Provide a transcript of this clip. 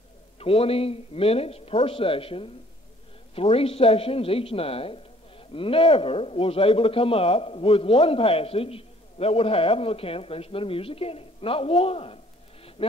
20 minutes per session, 3 sessions each night, never was able to come up with one passage that would have a mechanical instrument of music in it. Not one. Now,